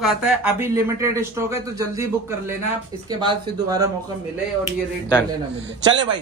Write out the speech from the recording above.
आता है। अभी लिमिटेड स्टॉक है तो जल्दी बुक कर लेना आप, इसके बाद फिर दोबारा मौका मिले और ये रेट मिले ना मिले। चले भाई।